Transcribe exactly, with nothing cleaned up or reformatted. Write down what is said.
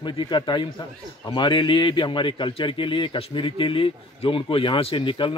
का टाइम था हमारे लिए भी, हमारे कल्चर के लिए, कश्मीर के लिए, जो उनको यहाँ से निकलना।